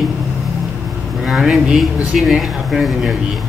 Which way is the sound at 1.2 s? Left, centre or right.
Centre.